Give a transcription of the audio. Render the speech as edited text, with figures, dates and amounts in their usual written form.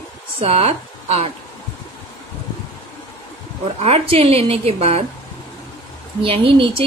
7, 8। और 8 चेन लेने के बाद यहीं नीचे।